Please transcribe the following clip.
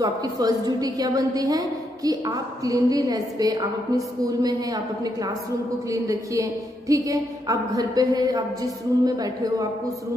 तो आपकी first duty क्या बनती है कि आप क्लीनलीनेस पे, आप अपने स्कूल में हैं, आप अपने क्लासरूम को क्लीन रखिए, ठीक है। आप घर पे हैं, आप जिस रूम में बैठे हो आपको उस रूम